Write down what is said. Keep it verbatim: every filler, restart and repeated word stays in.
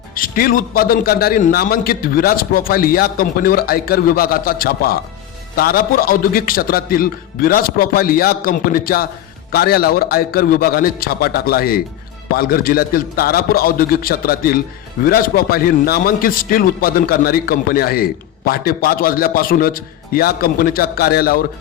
Steel उत्पादन करणारी नामांकित विराज प्रोफाईल या कंपनीवर आयकर विभागाचा छापा. तारापूर औद्योगिक क्षेत्रातील विराज प्रोफाईल या कंपनीच्या कार्यालयावर आयकर विभागाने छापा टाकला आहे. पालघर जिल्ह्यातील तारापूर औद्योगिक क्षेत्रातील विराज प्रोफाईल ही नामांकित स्टील उत्पादन करणारी कंपनी आहे. पहाटे पाच वाजल्यापासूनच या कंपनीच्या कार्यालयावर.